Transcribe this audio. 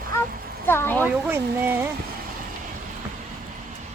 없어요. 어, 요거 있네.